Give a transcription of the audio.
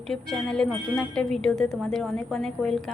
YouTube চ্যানেলে নতুন একটা ভিডিওতে তোমাদের অনেক অনেক welcome.